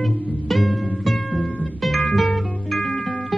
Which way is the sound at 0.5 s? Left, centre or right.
Centre.